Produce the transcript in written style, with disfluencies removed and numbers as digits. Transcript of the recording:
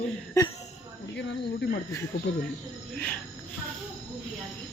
ಹುಡುಗಿರನ್ನೆಲ್ಲ ಲೂಟಿ ಮಾಡ್ತಿದ್ವಿ ಕೊಪ್ಪಳದಲ್ಲಿ.